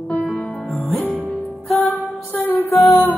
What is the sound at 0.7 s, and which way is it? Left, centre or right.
Music, centre.